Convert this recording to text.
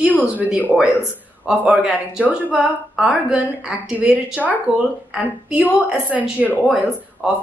Infused with the oils of organic jojoba, argan, activated charcoal, and pure essential oils of